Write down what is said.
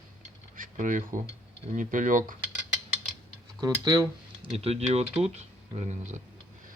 Шприху в ніпельок вкрутив. І тоді отут, верни назад.